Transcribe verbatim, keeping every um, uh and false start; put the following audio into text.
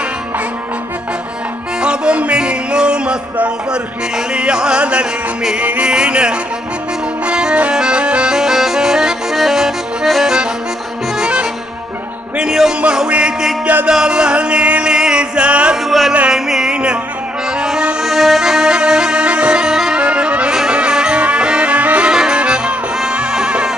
أضم من النوم استنظر خلي على المينا. من يوم ما هويت الجدل ليلي زاد ولا مينا.